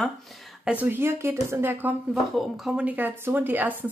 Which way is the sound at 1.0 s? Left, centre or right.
Right.